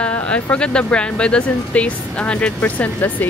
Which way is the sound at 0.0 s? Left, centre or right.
Centre.